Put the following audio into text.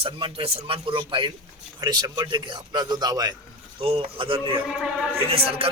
सन्मानपूर्वक पाहिल आणि 100% आपला जो दावा आहे तो आदरणीय हे जे सरकार.